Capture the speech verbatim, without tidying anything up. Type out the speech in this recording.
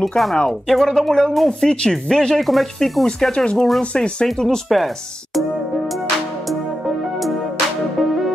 No canal. E agora dá uma olhada no fit, veja aí como é que fica o Skechers GOrun seiscentos nos pés.